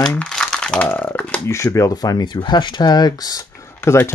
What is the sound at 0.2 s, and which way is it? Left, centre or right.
Crumpling, centre.